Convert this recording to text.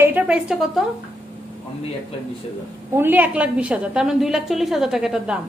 এটার প্রাইসটা কত? অনলি 1,20,000। অনলি 1,20,000, তার মানে 2,40,000 টাকা এটার দাম।